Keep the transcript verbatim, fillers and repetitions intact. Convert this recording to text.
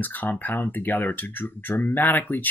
Compound together to dr- dramatically